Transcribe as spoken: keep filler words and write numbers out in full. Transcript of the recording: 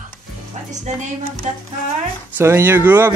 What is the name of that car? So when you grow up,